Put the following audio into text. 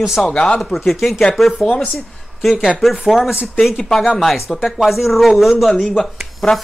Salgado, porque quem quer performance tem que pagar mais. Estou até quase enrolando a língua para